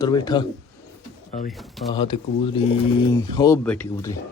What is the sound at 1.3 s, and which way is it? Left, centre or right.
Speech, left.